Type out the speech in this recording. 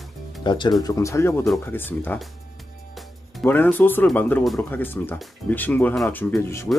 야채를 조금 살려보도록 하겠습니다. 이번에는 소스를 만들어 보도록 하겠습니다. 믹싱볼 하나 준비해 주시고요.